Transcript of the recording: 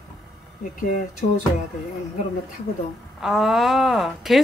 이렇게 저어줘야 돼요. 안 그러면 타거든. 아,